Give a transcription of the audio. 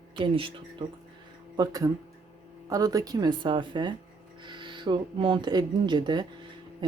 Geniş tuttuk. Bakın aradaki mesafe şu monte edince de.